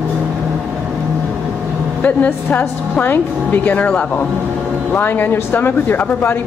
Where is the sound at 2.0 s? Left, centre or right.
Left.